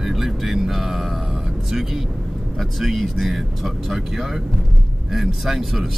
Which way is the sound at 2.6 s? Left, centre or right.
Centre.